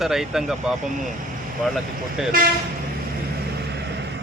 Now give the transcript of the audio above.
రహితంగా పాపము వాళ్ళకి కొట్టారు.